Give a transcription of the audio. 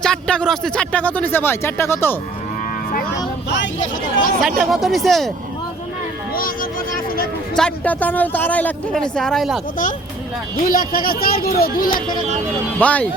চারটা করে আসছে, চারটা কত নিছে ভাই? চারটা কত? চারটা কত নিছে? চারটা তা নয় তো 2.5 লাখ টাকা নিছে, 2.5 লাখ। 2 লাখ টাকা চার গরু, 2 লাখ টাকা চার গরু। ভাই।